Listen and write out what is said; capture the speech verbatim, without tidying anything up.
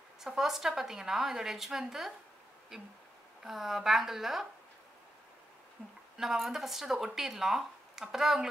So ஃபர்ஸ்ட்டாக பார்த்தீங்கன்னா இதோட edge வந்து பேங்கிளில் நம்ம வந்து ஃபஸ்ட்டு இதை ஒட்டிடலாம். அப்போ தான் உங்களுக்கு.